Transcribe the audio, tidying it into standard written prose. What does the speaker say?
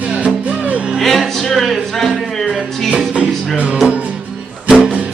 Yeah, it sure is, right here at T's Bistro.